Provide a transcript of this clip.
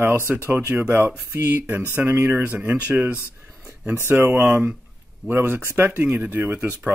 I also told you about feet and centimeters and inches. And so what I was expecting you to do with this problem.